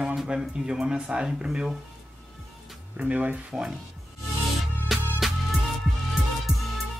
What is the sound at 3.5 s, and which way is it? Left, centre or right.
Speech, centre.